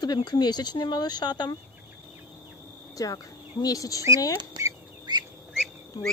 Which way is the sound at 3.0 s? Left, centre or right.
Left.